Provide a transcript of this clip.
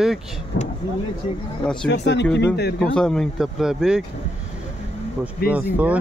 Qancha mingta ko'rdim? 92 mingta yurgan. 90 mingta пробег. Xo'sh, Benzinga. Простой.